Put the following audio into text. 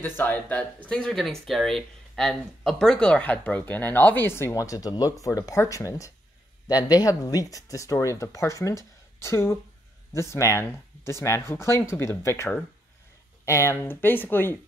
Decide that things are getting scary, and a burglar had broken and obviously wanted to look for the parchment. Then they had leaked the story of the parchment to this man who claimed to be the vicar, and basically